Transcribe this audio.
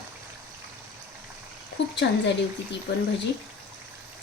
खूप छान झाली होती ती पण भजी.